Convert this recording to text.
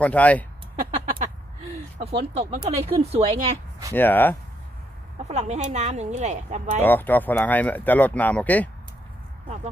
คนไทย พอฝนตกมันก็เลยขึ้นสวยไง Ja. แล้วฝรั่งไม่ให้น้ำอย่างนี้แหละจำไว้ Doch, doch, ฝรั่งให้จะรดน้ำโอเค เราต้อง